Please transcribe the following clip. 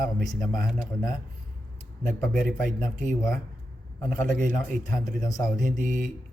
Ako, may sinamahan ako na nagpa-verified ng Qiwa. Ang nakalagay lang 800 ang sahod. Hindi.